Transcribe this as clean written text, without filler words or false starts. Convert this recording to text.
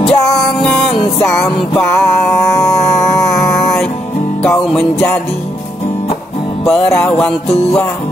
Jangan sampai kau menjadi perawan tua.